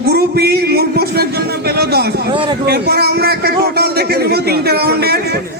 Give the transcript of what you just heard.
Group ই মূল প্রশ্নের জন্য পেল 10। এরপর আমরা একটা টোটাল দেখে নেব তিনটে রাউন্ডের।